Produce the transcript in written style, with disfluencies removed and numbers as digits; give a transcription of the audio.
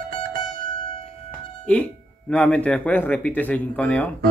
Y nuevamente después repites el jinconeo.